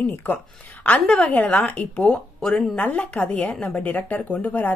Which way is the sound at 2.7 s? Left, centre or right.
Left.